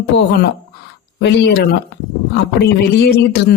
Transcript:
போகணும், வெளியேறணும். அப்படி வெளியேறிட்டு.